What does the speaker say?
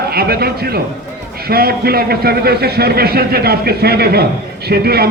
আবেদন ছিল সবগুলো উপস্থাপিত হয়েছে। সর্বশেষ যেটা আজকে 6 দফা, সেটিও।